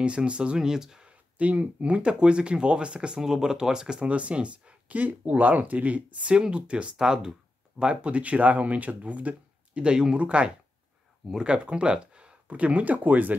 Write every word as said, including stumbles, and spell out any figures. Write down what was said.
Nos Estados Unidos. Tem muita coisa que envolve essa questão do laboratório, essa questão da ciência, que o Laurent, ele sendo testado, vai poder tirar realmente a dúvida e daí o muro cai. O muro cai por completo. Porque muita coisa